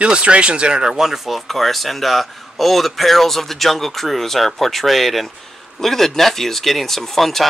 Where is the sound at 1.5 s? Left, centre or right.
Centre.